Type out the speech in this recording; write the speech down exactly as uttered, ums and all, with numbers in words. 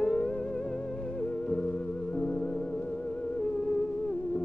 (no speech)